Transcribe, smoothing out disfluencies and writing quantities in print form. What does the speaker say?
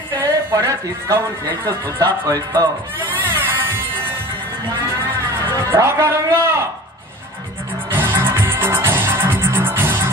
ते परत हिसकावून घ्यायचं सुद्धा कळतं. रागा रंगा.